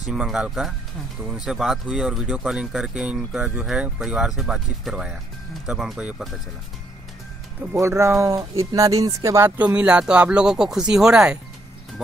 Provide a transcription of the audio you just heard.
पश्चिम बंगाल का, तो उनसे बात हुई और वीडियो कॉलिंग करके इनका जो है परिवार से बातचीत करवाया, तब हमको ये पता चला। तो बोल रहा हूँ इतना दिन के बाद जो मिला तो आप लोगों को खुशी हो रहा है?